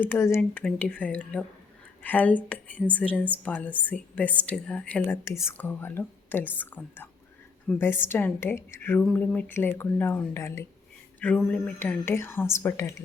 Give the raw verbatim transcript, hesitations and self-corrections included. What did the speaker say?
Two thousand twenty ఫైవ్లో health insurance policy బెస్ట్గా ఎలా తీసుకోవాలో తెలుసుకుందాం. బెస్ట్ అంటే రూమ్ లిమిట్ లేకుండా ఉండాలి. రూమ్ లిమిట్ అంటే హాస్పిటల్లో.